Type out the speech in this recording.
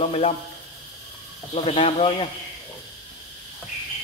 Loa 15, loa Việt Nam thôi nha.